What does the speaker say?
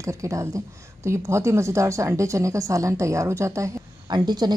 करके डाल दें। तो ये बहुत ही मज़ेदार सा अंडे चने का सालन तैयार हो जाता है। अंडे चने।